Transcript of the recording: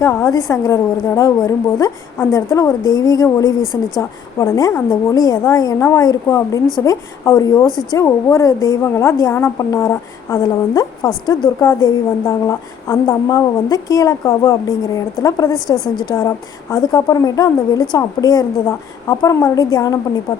ஆதிசங்கரர் ஒரு தடவை வரும்போது அந்த இடத்துல ஒரு தெய்வீக ஒளி வீசுனுச்சான். உடனே அந்த ஒளி என்னவா இருக்கும் அப்படின்னு சொல்லி அவர் யோசித்து ஒவ்வொரு தெய்வங்களாக தியானம் பண்ணாராம். அதில் வந்து ஃபஸ்ட்டு துர்காதேவி வந்தாங்களாம். அந்த அம்மாவை வந்து கீழக்காவு அப்படிங்கிற இடத்துல பிரதிஷ்டை செஞ்சுட்டாராம். அதுக்கப்புறமேட்டு அந்த வெளிச்சம் அப்படியே இருந்ததாம். அப்புறம் மறுபடியும் தியானம் பண்ணி பார்த்தா.